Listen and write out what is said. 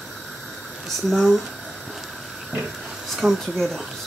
It's now it's come together.